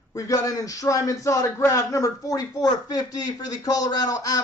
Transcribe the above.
We've got an Enshrinements autograph, numbered 44 of 50 for the Colorado